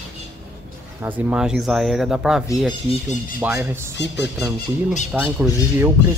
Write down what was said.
Nas imagens aéreas dá pra ver aqui que o bairro é super tranquilo, tá? Inclusive eu cresci.